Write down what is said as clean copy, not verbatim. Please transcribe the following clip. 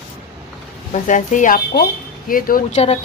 बस ऐसे ही आपको ये दो ऊंचा रख।